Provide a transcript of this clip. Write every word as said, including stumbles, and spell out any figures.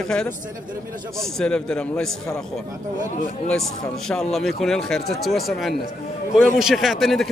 هذا ستة آلاف درهم. الله يسخر أخويا، الله يسخر ان شاء الله ما يكون غير الخير. تتواسى مع الناس. خويا أبو شيخ يعطيني ديك.